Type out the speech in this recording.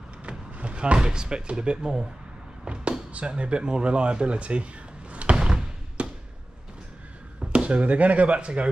I kind of expected a bit more, certainly a bit more reliability. So they're going to go back to